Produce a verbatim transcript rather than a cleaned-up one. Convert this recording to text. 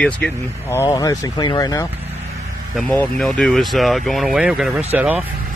It's getting all nice and clean right now. The mold and mildew is uh, going away. We're gonna rinse that off.